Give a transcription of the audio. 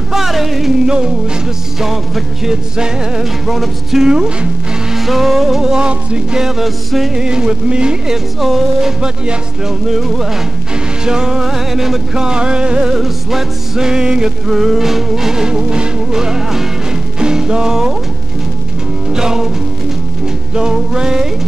Everybody knows this song for kids and grown-ups too. So all together sing with me. It's old but yet still new. Join in the chorus, let's sing it through. Do, do, do, re.